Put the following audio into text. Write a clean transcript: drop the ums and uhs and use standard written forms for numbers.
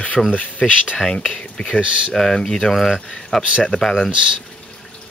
From the fish tank, because you don't want to upset the balance.